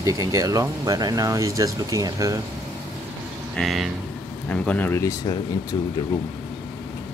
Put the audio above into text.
They can get along, but right now he's just looking at her, and I'm gonna release her into the room.